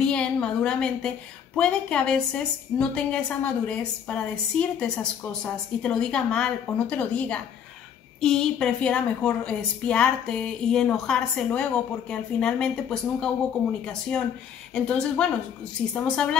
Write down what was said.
Bien, maduramente, puede que a veces no tenga esa madurez para decirte esas cosas y te lo diga mal o no te lo diga y prefiera mejor espiarte y enojarse luego porque al finalmente pues nunca hubo comunicación. Entonces, bueno, si estamos hablando